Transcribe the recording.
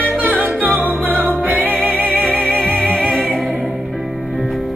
Never go away.